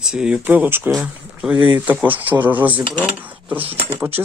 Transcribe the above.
Цією пилочкою, то я її також вчора розібрав, трошечки почистив.